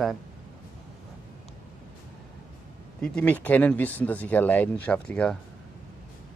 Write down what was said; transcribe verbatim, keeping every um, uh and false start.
Sein. Die, die mich kennen, wissen, dass ich ein leidenschaftlicher